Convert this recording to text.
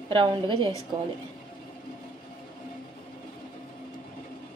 రౌండ్గా చేసుకోవాలి.